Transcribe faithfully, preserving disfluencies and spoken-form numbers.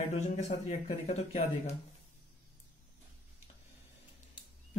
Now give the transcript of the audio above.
Hydrogen के साथ react करेगा तो क्या देगा?